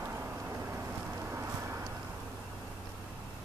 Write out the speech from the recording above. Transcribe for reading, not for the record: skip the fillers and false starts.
(no speech)